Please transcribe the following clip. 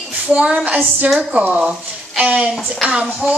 Form a circle and hold.